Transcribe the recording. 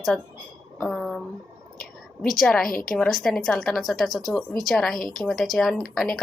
विचार आहे किंवा रस्त्याने चालतानाचा त्याचा जो विचार आहे किंवा त्याचे अनेक.